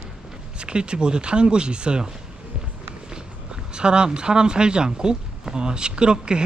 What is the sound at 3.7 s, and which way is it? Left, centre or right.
Speech, right.